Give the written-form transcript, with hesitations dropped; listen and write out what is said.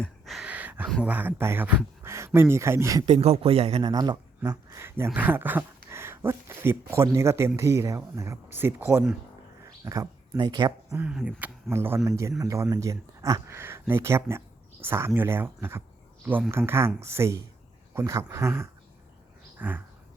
ว่ากันไปครับ ไม่มีใครมีเป็นครอบครัวใหญ่ขนาดนั้นหรอกเนาะอย่างมากก็10คนนี้ก็เต็มที่แล้วนะครับ10คน นะครับ ในแคป มันร้อนมันเย็นมันร้อนมันเย็นอ่ะในแคปเนี่ย3อยู่แล้วนะครับ รวมข้างๆ4คนขับ5